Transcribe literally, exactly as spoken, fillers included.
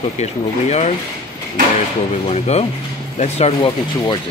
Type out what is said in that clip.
Location where we are, and there's where we want to go. Let's start walking towards it.